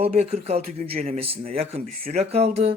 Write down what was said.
OB46 güncellemesine yakın bir süre kaldı.